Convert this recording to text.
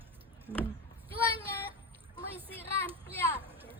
Сегодня мы сыграем в прятки.